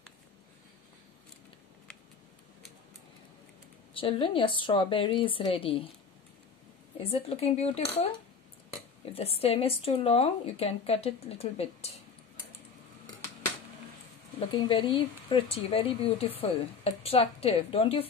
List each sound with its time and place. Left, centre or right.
3.9 s speech: left
7.0 s speech: left
9.1 s speech: left
14.4 s speech: centre